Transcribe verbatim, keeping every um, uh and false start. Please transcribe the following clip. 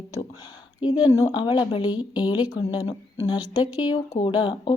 ಇದನ್ನು ಅವಳ ಬಳಿ ಹೇಳಿಕೊಂಡನು. ನರ್ತಕಿಯೂ ಕೂಡ.